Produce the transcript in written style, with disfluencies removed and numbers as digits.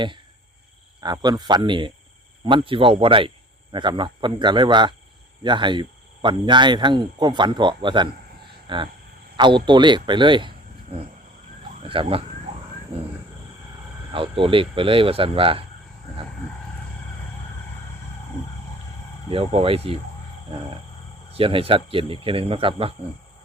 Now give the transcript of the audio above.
เพิ่นฝันนี่ มันสิเว้าบ่ได้นะครับเนาะเพิ่นก็เลยว่า อย่าให้บรรยายทั้งความฝันเถาะว่าซั่น เอาตัวเลขไปเลย นะครับเนาะ เอาตัวเลขไปเลยว่าซั่นว่านะครับ เดี๋ยวพอไว้สิ เขียนให้ชัดเจนอีกทีหนึงนะครับเนาะ